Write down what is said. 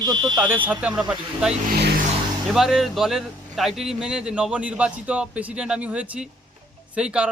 করতো, তাদের সাথে আমরা পার্টি করি। তাই এবারের দলের ক্রাইটেরিয়া মেনে যে নবনির্বাচিত প্রেসিডেন্ট আমি হয়েছি, সেই কারণে।